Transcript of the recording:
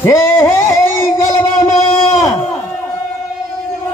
हे हे గలవామా.